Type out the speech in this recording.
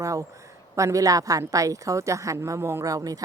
เรา วันเวลาผ่านไปเขาจะหันมามองเราใน